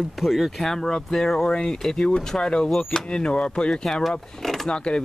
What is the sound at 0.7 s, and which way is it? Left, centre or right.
Speech, centre.